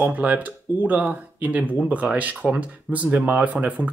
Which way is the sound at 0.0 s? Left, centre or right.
Right.